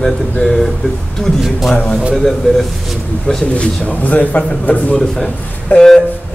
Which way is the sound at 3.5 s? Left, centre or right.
Left.